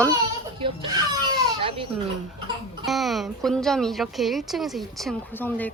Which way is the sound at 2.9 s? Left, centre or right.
Centre.